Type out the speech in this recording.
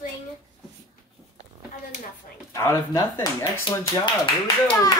Out of nothing. Out of nothing. Excellent job. Here we go.